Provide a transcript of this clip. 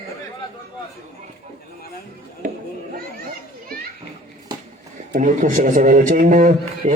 आणि उत्कृष्ट कसा झाला चेंडू.